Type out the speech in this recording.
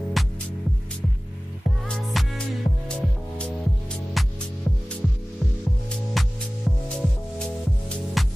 (no speech)